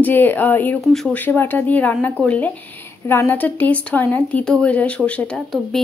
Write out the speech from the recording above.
যে এরকম সর্ষে বাটা দিয়ে রান্না করলে রান্নাটা টেস্ট হয় না, তিতো হয়ে যায় সর্ষেটা। তো।